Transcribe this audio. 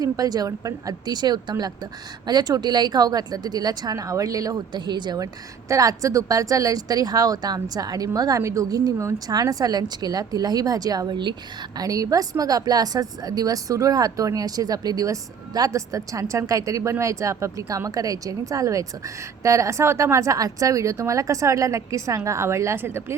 Simple जेवण पण अतिशय उत्तम लागतं. माझ्या छोटीलाही खाऊ घातलं तर तिला छान आवडलेलं होतं हे जेवण. तर आजचं दुपारचा लंच तरी हा होता आमचा. आणि मग आम्ही दोघींनी मिळून छान असा लंच केला, तिलाही भाजी आवडली. आणि बस मग आपला असाच दिवस सुरू राहतो आणि असेच आपले दिवस जात असतात. छान छान काहीतरी बनवायचं, आपापली कामं करायची आणि चालवायचं. तर असा होता माझा आजचा व्हिडिओ. तुम्हाला कसा वाटला नक्कीच सांगा. आवडला असेल तर प्लीज.